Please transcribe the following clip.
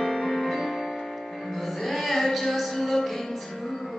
But they're just looking through.